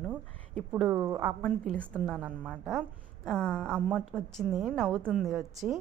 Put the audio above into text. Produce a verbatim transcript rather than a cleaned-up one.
ఇప్పుడు అమ్మని పిలుస్తున్నాను అనమాట. అమ్మ వచ్చింది, నవ్వుతుంది వచ్చి.